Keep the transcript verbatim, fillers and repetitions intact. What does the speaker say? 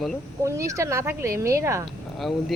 বলো। কোন জিনিসটা না থাকলে মেয়েরা আঙুল দিয়ে।